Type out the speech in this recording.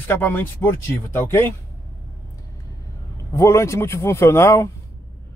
Escapamento esportivo, tá ok? Volante multifuncional.